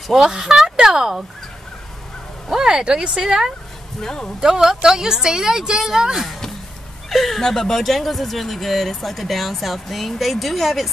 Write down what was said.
Well, hot dog. What? Don't you see that? No. Don't you say that, Jayla? No, but Bojangles is really good. It's like a down south thing. They do have it.